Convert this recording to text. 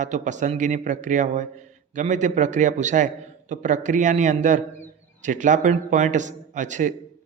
તો પસંદગીની પ્રક્રિયા હોય, ગમે તે પ્રક્રિયા પૂછાય તો પ્રક્રિયાની અંદર જેટલા પણ પોઈન્ટ છે.